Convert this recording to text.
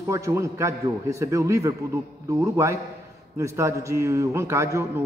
Sport Huancayo recebeu o Liverpool do Uruguai no estádio de Huancayo, no